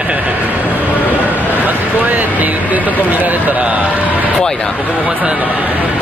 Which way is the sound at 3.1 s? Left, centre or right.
Right.